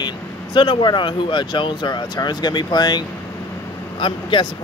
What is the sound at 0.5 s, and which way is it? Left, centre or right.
Speech, left.